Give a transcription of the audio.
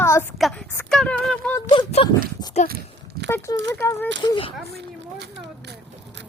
Паска. Скоро вже буде Пасха. Так що заказуйте. А мені можна одне?